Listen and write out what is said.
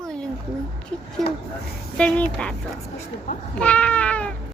Маленький. Це мій тато.